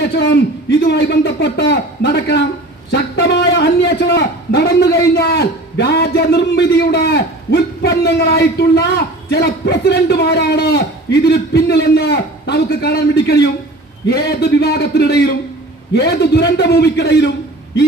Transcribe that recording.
അന്വേഷണം ഇതുമായി ബന്ധപ്പെട്ട് നടക്കണം. ശക്തമായ അന്വേഷണം നടന്നു കഴിഞ്ഞാൽ വ്യാജ നിർമ്മിതിയുടെ ഉൽപ്പന്നങ്ങളായിട്ടുള്ള ചില പ്രസിഡന്റുമാരാണ് ഇതിന് പിന്നിലെന്ന് നമുക്ക് കാണാൻ വേണ്ടി കഴിയും. ഏത് വിഭാഗത്തിനിടയിലും ഏത് ദുരന്ത ഭൂമിക്കിടയിലും ഈ